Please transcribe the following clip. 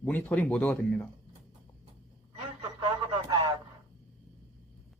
모니터링 모드가 됩니다. Use disposable pads.